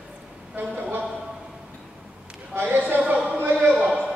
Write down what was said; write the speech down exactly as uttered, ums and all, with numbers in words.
Tautau atu. Ae ese faaupuga ia ua.